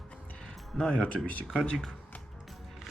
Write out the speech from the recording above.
No i oczywiście kodzik.